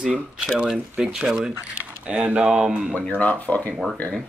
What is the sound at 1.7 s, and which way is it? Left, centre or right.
Speech, right.